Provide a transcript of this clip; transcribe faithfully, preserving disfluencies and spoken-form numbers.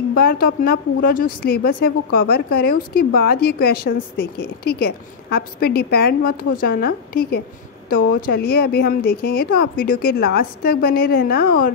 बार तो अपना पूरा जो सिलेबस है वो कवर करें, उसके बाद ये क्वेश्चंस देखें, ठीक है। आप इस पर डिपेंड मत हो जाना, ठीक है। तो चलिए अभी हम देखेंगे, तो आप वीडियो के लास्ट तक बने रहना। और।